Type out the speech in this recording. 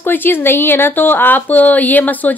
कोई चीज़ नहीं है ना तो आप ये मत सोचिए।